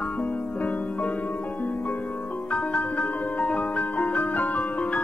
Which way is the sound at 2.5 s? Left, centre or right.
Left.